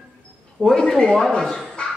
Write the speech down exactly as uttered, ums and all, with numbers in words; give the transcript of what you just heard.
Oito horas.